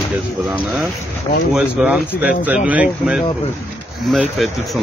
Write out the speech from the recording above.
Այս վրանը ու այս վրան ստեղծելու ենք մեր պետությունը։